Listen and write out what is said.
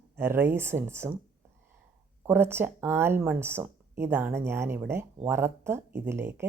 റൈസിൻസും കുറച്ച് ആൽമണ്ട്സും ഇതാണ് ഞാനിവിടെ വറുത്ത് ഇതിലേക്ക്.